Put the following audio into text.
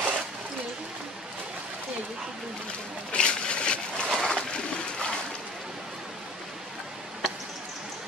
Yeah, you should.